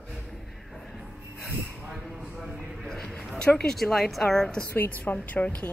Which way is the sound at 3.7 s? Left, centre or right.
Centre.